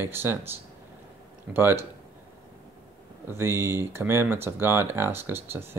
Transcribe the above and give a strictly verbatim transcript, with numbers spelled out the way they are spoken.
Make sense. But the commandments of God ask us to think.